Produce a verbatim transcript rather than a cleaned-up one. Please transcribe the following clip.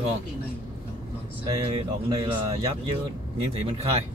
Đây đoạn này là giáp với Nguyễn Thị Minh Khai.